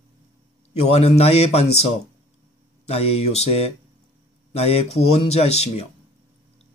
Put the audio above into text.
여호와는 나의 반석, 나의 요새, 나의 구원자이시며.